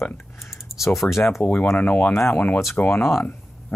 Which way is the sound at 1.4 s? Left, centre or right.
Left.